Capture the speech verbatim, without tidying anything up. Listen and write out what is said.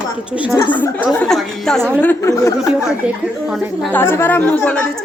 কিছু সাজাচ্ছে। তাহলে পুরো ভিডিওটা দেখুন, অনেক ভালো। তাসিবার আম্মু বলে দিচ্ছে।